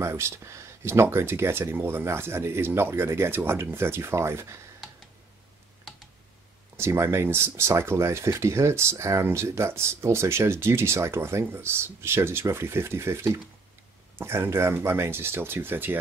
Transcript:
Most. It's not going to get any more than that, and it is not going to get to 135. See, my mains cycle there is 50 hertz, and that also shows duty cycle, I think. That shows it's roughly 50-50. And my mains is still 238.